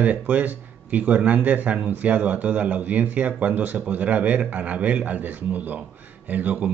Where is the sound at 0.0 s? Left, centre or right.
Right.